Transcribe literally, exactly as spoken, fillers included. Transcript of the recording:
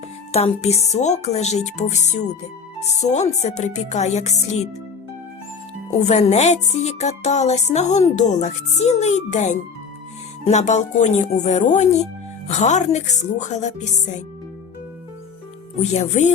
Там пісок лежить повсюди, сонце припікає як слід. У Венеції каталась на гондолах цілий день. На балконі у Вероні гарних слухала пісень. Уяви.